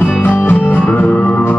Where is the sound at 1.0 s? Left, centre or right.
Left.